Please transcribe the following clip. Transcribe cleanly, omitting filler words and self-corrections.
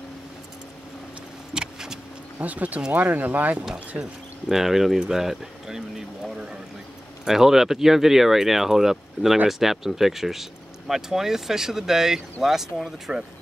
Let's put some water in the live well too. No, we don't need that. Don't even need water hardly. I hold it up, but you're on video right now. Hold it up, and then I'm going to snap some pictures. My 20th fish of the day, last one of the trip.